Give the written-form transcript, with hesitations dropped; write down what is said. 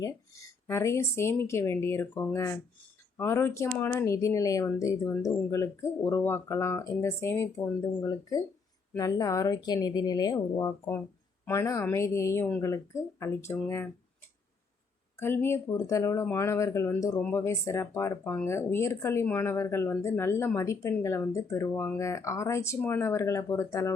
நிறைய சேமிக்க வேண்டியிருக்குங்க. ஆரோக்கியமான நிதிநிலையை வந்து இது வந்து உங்களுக்கு உருவாக்கலாம். இந்த சேமிப்பு வந்து உங்களுக்கு நல்ல ஆரோக்கிய நிதிநிலையை உருவாக்கும். மன அமைதியையும் உங்களுக்கு அளிக்குங்க. கல்வியை பொறுத்தளவில் மாணவர்கள் வந்து ரொம்பவே சிறப்பாக இருப்பாங்க. உயர்கல்வி மாணவர்கள் வந்து நல்ல மதிப்பெண்களை வந்து பெறுவாங்க. ஆராய்ச்சி மாணவர்களை பொறுத்தளவு.